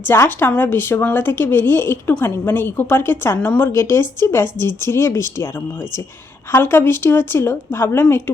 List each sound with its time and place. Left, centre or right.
0.1 s a woman's voice: left
6.5 s a woman's voice: left